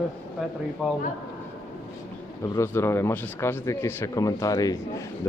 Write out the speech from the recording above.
Петра і Павла. Доброго здоров'я. Може, скажете якийсь ще коментарій до